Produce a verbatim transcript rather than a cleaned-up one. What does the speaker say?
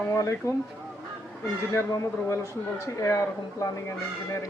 আসসালামু আলাইকুম, ইঞ্জিনিয়ার মোহাম্মদ রুবেল হোসেন বলছি, A R home planning and engineering.